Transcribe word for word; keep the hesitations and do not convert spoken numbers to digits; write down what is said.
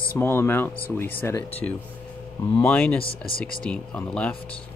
Small amount, so we set it to minus a sixteenth on the left.